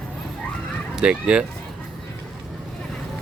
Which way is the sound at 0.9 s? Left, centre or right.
Centre.